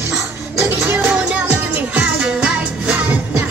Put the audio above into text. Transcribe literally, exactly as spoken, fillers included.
Look at you now, look at me, how you like that now?